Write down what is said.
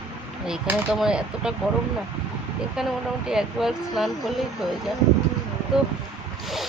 আর এখানে তো আমার এতটা গরম না, এখানে মোটামুটি একবার স্নান করলেই হয়ে যায়। তো।